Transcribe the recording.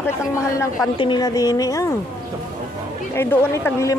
Bakit ang mahal ng panty nila din eh? Ah. Eh doon ay tag